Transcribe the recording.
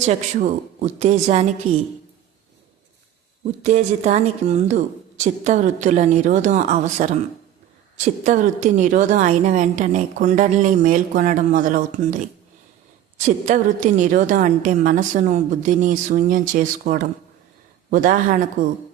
చక్షు ఉత్తేజితానికి ముందు చిత్తవృత్తుల నిరోధం అవసరం. చిత్తవృత్తి నిరోధం అయిన వెంటనే కుండలిని మేల్కొనడం మొదలవుతుంది. చిత్తవృత్తి నిరోధం అంటే మనసును బుద్ధిని శూన్యం చేసుకోవడం. ఉదాహరణకు